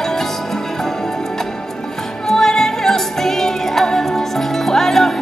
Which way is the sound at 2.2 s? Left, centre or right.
Centre.